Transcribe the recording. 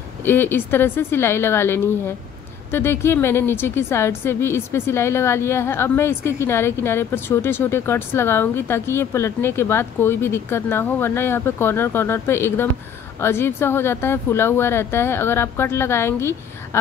ये इस तरह से सिलाई लगा लेनी है। तो देखिए मैंने नीचे की साइड से भी इस पे सिलाई लगा लिया है। अब मैं इसके किनारे किनारे पर छोटे छोटे कट्स लगाऊंगी ताकि ये पलटने के बाद कोई भी दिक्कत ना हो, वरना यहाँ पे कॉर्नर कॉर्नर पे एकदम अजीब सा हो जाता है, फूला हुआ रहता है। अगर आप कट लगाएंगी।